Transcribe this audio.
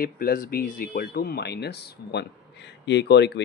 Plus b is equal to -1, ये एक और इक्वेशन।